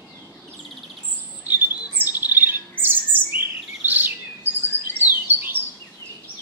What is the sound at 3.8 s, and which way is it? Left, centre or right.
Chirp, right.